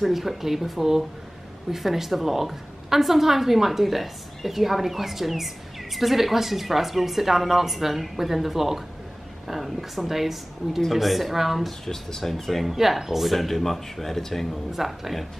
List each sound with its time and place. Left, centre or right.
0.0 s a woman's voice: centre
11.8 s speech: centre
12.7 s speech: centre
14.7 s speech: centre